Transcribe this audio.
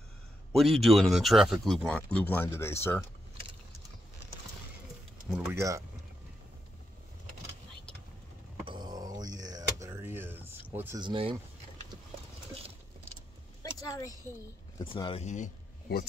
What are you doing in the traffic loop line today, sir? What do we got? Oh, yeah, there he is. What's his name? It's not a he. It's not a he? What's